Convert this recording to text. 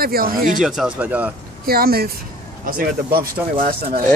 Y'all here. EJ will tell us, but here, I'll move. I was thinking about the bump. She told me last time.